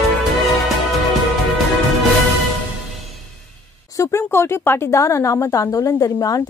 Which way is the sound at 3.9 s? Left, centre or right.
Left.